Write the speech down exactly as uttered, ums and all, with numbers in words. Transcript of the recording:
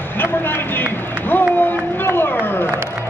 Number ninety, Roy Miller.